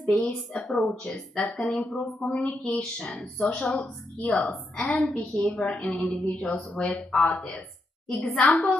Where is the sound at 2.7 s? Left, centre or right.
Centre.